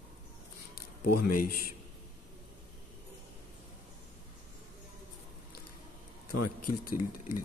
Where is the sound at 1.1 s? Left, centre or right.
Left.